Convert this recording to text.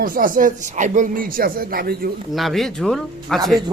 আছে, সাইবল মিক্স আছে, নাভি ঝুল। নাভি ঝুল আছে।